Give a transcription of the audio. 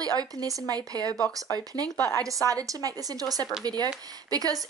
Open this in my PO box opening, but I decided to make this into a separate video because